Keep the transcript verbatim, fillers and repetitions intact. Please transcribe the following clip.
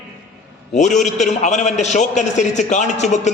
ഓരോരുത്തരും അവനവന്റെ ഷോക്കനുസരിച്ച് കാണിച്ചു വെക്കുന്ന.